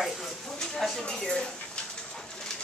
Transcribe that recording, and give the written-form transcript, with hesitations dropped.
I should be there.